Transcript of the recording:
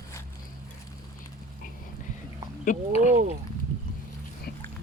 โอ้